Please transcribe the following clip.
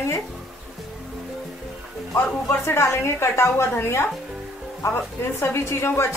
और ऊपर से डालेंगे कटा हुआ धनिया। अब इन सभी चीज़ों को।